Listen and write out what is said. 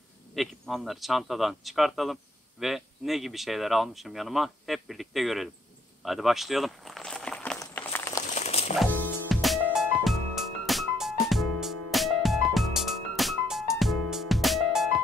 Ekipmanları çantadan çıkartalım ve ne gibi şeyler almışım yanıma hep birlikte görelim. Hadi başlayalım.